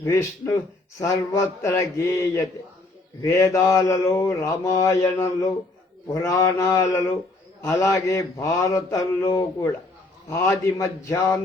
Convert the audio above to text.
విష్ణు సర్వత్ర గీయతే. వేదాలలో, రామాయణంలో, పురాణాలలో, అలాగే భారతంలో కూడా ఆది మధ్యాంత.